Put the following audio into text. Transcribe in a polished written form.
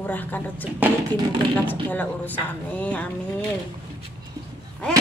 Dimurahkan rezeki, dimudahkan segala urusannya. Amin. Ayo.